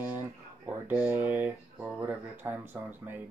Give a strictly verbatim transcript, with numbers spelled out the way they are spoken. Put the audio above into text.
Or day, or whatever your time zones may